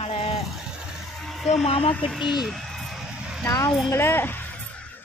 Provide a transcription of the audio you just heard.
So மாமா குட்டி, நான் உங்களை.